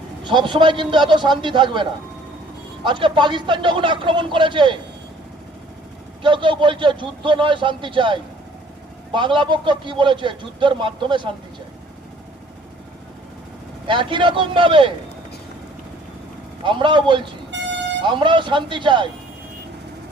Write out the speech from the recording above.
সবসময় কিন্তু এত শান্তি থাকবে না। আজকে পাকিস্তান যখন আক্রমণ করেছে, কেউ কেউ বলছে যুদ্ধ নয় শান্তি চাই। বাংলা পক্ষ কি বলেছে? যুদ্ধের মাধ্যমে শান্তি চাই। একই রকম ভাবে আমরাও বলছি, আমরাও শান্তি চাই।